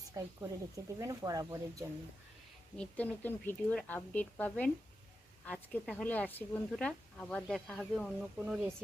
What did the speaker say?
Subscribe করে রেখে দেবেন বরাবরের জন্য। নিত্য নতুন ভিডিওর আপডেট পাবেন। আজকে তাহলে আসি বন্ধুরা, আবার দেখা হবে অন্য কোনো রেসিপি।